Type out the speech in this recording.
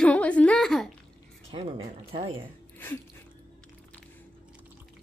No, it's not. Cameraman, I tell you.